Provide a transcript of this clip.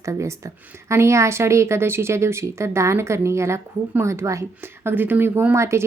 असतं. आणि या आषाढी एकादशीच्या दिवशी तर दान करणे याला खूप महत्त्व आहे. अगदी तुम्ही गोमातेचे.